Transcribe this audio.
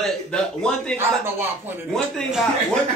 But the one thing I don't know why I pointed. One thing.